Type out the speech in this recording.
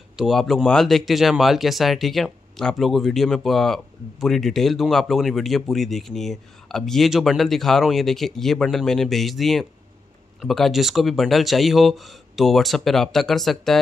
तो आप लोग माल देखते जाएँ, माल कैसा है, ठीक है। आप लोगों को वीडियो में पूरी डिटेल दूंगा, आप लोगों ने वीडियो पूरी देखनी है। अब ये जो बंडल दिखा रहा हूँ, ये देखिए, ये बंडल मैंने भेज दिए। बकाया जिसको भी बंडल चाहिए हो तो व्हाट्सएप पे राब्ता कर सकता है।